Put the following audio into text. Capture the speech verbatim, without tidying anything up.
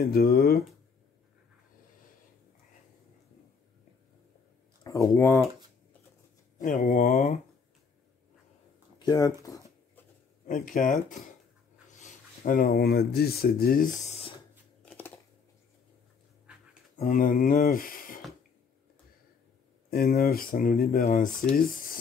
deux, roi et roi, quatre et quatre. Alors on a dix et dix, on a neuf et neuf, ça nous libère un six.